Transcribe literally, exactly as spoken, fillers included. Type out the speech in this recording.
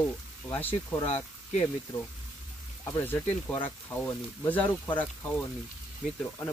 વાસી ખોરાક કે મિત્રો આપણે જટિલ ખોરાક ખાવો નહીં, બજારું ખોરાક ખાવો નહીં મિત્રો. અને.